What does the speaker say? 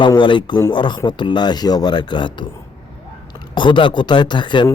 আসসালামু আলাইকুম রহমতুল্লাহি ওবারাকাতু। খোদা কোথায় থাকেন?